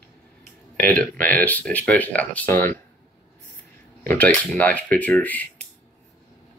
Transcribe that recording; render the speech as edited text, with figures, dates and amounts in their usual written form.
And man, especially out in the sun. It'll take some nice pictures.